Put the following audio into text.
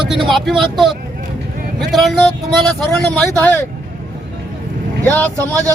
वतीने माफी मागतो. मित्रांनो, तुम्हाला सर्वांना माहीत आहे, या समाजात.